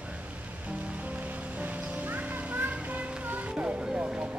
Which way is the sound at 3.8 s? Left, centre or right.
Centre.